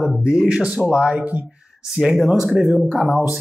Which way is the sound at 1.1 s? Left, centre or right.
Right.